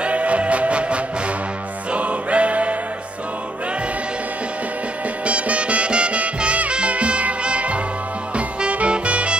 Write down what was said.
So rare, so rare.